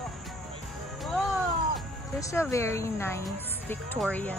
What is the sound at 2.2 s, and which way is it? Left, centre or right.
Speech, centre.